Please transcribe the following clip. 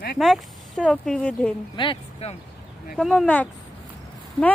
Max, selfie with him. Max, come. Max. Come on, Max.